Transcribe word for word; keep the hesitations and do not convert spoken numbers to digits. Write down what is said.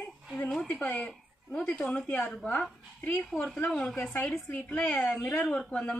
இது நூற்றி ப நூற்றி தொண்ணூற்றி ஆறு ரூபா. த்ரீ ஃபோர்த்தில் உங்களுக்கு சைடு ஸ்லீட்டில் மிரர் ஒர்க் வந்த.